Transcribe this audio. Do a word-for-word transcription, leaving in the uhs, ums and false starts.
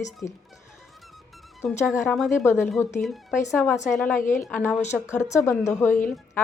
दिसतील. तुमच्या घरामध्ये बदल होतील, पैसा वाचायला लागेल, अनावश्यक खर्च बंद होईल.